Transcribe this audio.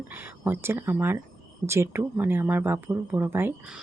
হচ্ছেন আমার জেঠু, মানে আমার বাপুর বড় ভাই।